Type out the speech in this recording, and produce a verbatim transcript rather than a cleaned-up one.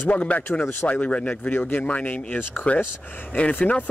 Welcome back to another Slightly Redneck video. Again, my name is Chris, and if you're not